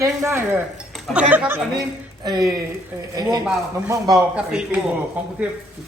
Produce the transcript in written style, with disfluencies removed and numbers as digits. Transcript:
จ๊งได้เลย ไม่ใช่ครับอันนี้ไอ้ มะม่วงเบา มะม่วงเบาก ะปิ โหของกรุงเทพ